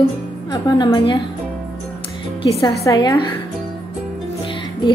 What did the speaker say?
Apa namanya, kisah saya di